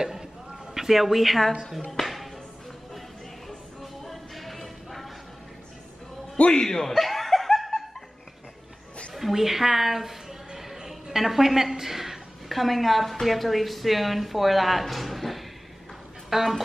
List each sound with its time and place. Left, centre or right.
0.0 s a sound: centre
0.7 s speech: centre
1.8 s music: centre
3.4 s music: centre
6.3 s a man's voice: left
6.6 s speech: centre
6.9 s laughter: centre
9.1 s a woman's voice: centre